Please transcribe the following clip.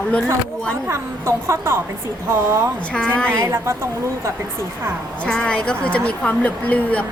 ล้วน เขาทำตรงข้อต่อเป็นสีทอง ใช่ ไหมแล้วก็ตรงลูกอะเป็นสีขาว ๆใช่ก็คือจะมีความเหลือบๆ